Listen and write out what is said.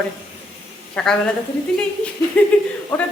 সকালবেলা যথারীতি নেই ওটা।